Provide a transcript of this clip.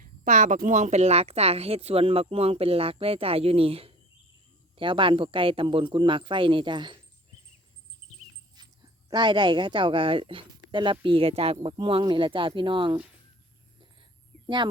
ป่าบักม่วงเป็นหลักจ้าเฮ็ดสวนบักม่วงเป็นหลักเลยจ้าอยู่นี่ แถวบ้านพวกไก่ตำบลกุนหมากไฟนี่จ้า รายได้ก็เจ้าก็แต่ละปีก็จากบักม่วงนี่แหละจ้าพี่น้อง ยาม